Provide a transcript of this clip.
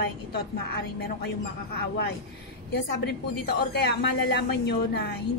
Ito at maaaring meron kayong makakaaway. Kaya sabi rin po dito, or kaya malalaman nyo na hindi